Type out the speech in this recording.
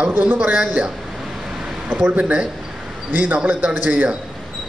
അവർക്കൊന്നും പറയാനില്ല. അപ്പോൾ പിന്നെ നമ്മളെന്താണ് ചെയ്യുക?